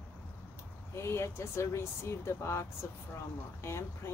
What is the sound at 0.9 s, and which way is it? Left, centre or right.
Speech, left.